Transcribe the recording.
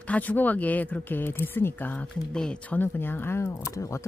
다 죽어가게 그렇게 됐으니까. 근데 저는 그냥 아유, 어떻게.